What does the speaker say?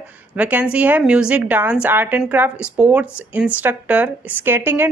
Vacancy है। Music, dance, art and craft, sports instructor, skating and